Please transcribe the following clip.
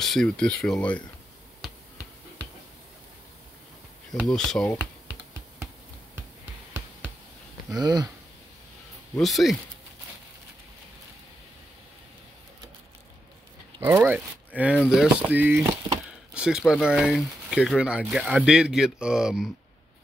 See what this feel like. A little soft. We'll see. All right, and that's the 6x9 Kickerin. I did get.